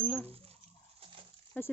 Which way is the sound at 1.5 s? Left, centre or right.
Centre.